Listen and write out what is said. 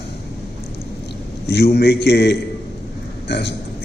You make a